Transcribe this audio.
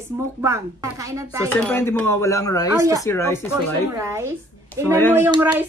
Mukbang. Kain na tayo. So, siyempre hindi mawawala ang rice Oh, yeah, kasi rice is life. of course, yung rice. Tingnan mo yung rice.